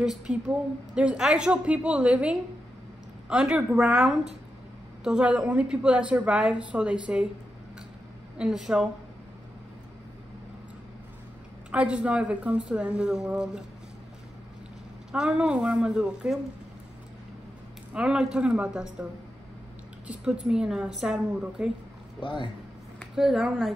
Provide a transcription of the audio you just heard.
There's actual people living underground. Those are the only people that survive, so they say in the show. I just know if it comes to the end of the world, I don't know what I'm gonna do, okay? I don't like talking about that stuff. It just puts me in a sad mood, okay? Why? Because I don't like